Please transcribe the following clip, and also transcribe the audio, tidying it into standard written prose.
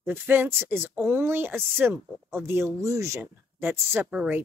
The fence is only a symbol of the illusion that separates.